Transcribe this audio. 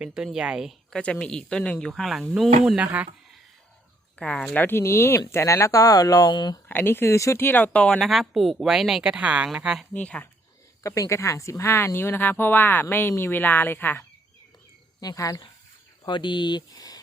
เป็นต้นใหญ่ก็จะมีอีกต้นหนึ่งอยู่ข้างหลังนู่นนะคะ ค่ะแล้วทีนี้จากนั้นแล้วก็ลองอันนี้คือชุดที่เราตอนนะคะ ปลูกไว้ในกระถางนะคะ นี่ค่ะ ก็เป็นกระถาง15 นิ้วนะคะ เพราะว่าไม่มีเวลาเลยค่ะ นี่ค่ะ พอดี